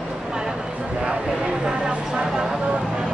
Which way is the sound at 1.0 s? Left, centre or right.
Centre.